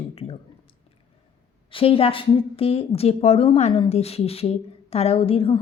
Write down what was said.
উঠল। সেই রাসনৃত্যে যে পরম আনন্দের শীর্ষে তারা অধীর।